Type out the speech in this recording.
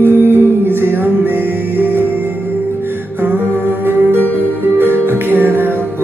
Easy on me. Oh, I can't help.